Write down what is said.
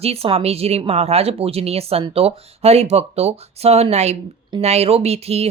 સ્વામીજી મહારાજ, પૂજનીય સંતો, હરિભક્તો સહ નાયરોબીથી.